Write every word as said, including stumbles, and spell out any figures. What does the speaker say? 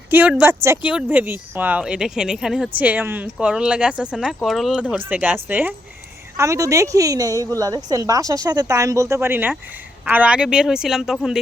Cute বাচ্চা, cute baby. Wow, এই দেখেন এখানে হচ্ছে করল্লা গাছ আছে না, করল্লা ধরছে গাছে। আমি তো দেখিই না এগুলা, দেখছেন বাসার সাথে তা আমি বলতে পারি না। আর আগে বের হয়েছিলাম তখন।